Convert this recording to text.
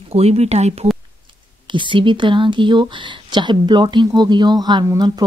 कोई भी टाइप हो, किसी भी तरह की हो, चाहे ब्लॉटिंग हो गई हो, हार्मोनल।